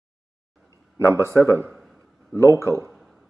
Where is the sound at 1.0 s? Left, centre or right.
Right.